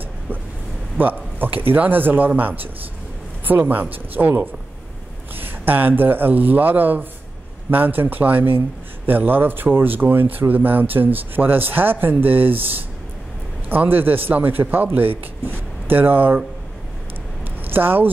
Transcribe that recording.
Well, okay, Iran has a lot of mountains, full of mountains all over. And there are a lot of mountain climbing, there are a lot of tours going through the mountains. What has happened is, under the Islamic Republic, there are thousands.